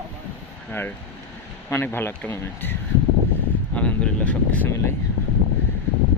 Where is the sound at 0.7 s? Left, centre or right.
Left.